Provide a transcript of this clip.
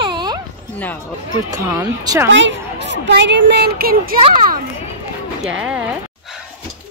No, we can't jump. Spider-Man can jump. Yeah.